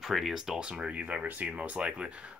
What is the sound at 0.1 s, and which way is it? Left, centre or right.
Speech, centre.